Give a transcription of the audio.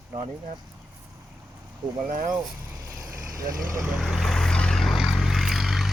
หน่อนี้นะครับ ปลูกมาแล้ว เดือนนี้เป็นเดือน